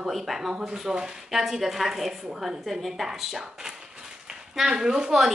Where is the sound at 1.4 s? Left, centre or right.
Centre.